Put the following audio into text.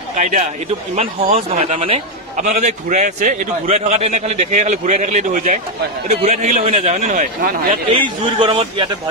কায়দা এইটো ইমান সহজ নহয়। তাৰমানে আপোনালোকে যে ঘূৰাই আছে, এইটো ঘূৰাই থকাতে এনে খালি দেখে, খালি ঘূৰাই থাকিলে এইটো হৈ যায়। এইটো ঘূৰাই থাকিলে হৈ নাযায়, হয়নে নহয়? ইয়াত এই জুইৰ গৰমত ইয়াতে।